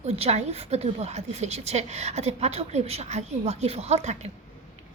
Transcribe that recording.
ও জাইফ বা দুর্বল হাদিস এসেছে, আর পাঠকরা এ বিষয়ে আগে ওয়াকিফহাল থাকেন।